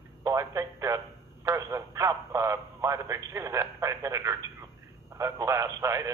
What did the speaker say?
Well, I think that President Trump might have exceeded that by a minute or two last night.